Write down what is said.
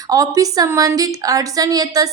Office संबंधित अडचण येत.